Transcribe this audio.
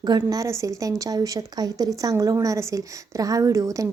घडणार असेल, त्यांच्या आयुष्यात काहीतरी चांगलं होणार असेल तर हा व्हिडिओ.